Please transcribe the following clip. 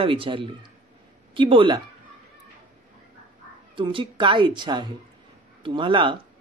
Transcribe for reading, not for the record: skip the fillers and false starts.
विचारली की बोला, तुमची काय इच्छा आहे, तुम्हाला.